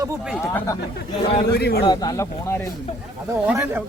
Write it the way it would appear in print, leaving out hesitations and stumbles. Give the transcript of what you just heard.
നല്ല ഫോണാരേലും. അത്.